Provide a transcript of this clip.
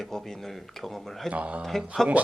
법인을 경험을 하고.